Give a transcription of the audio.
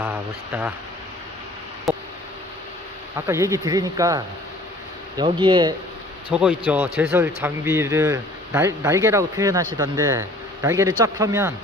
아, 멋있다. 아까 얘기 들으니까 여기에 저거 있죠. 제설 장비를 날개라고 표현하시던데, 날개를 쫙 펴면.